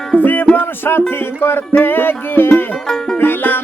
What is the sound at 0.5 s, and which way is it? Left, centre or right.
Music, left.